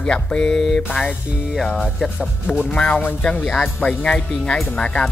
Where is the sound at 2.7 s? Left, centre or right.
Left.